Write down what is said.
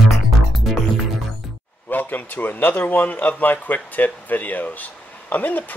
Welcome to another one of my quick tip videos. I'm in the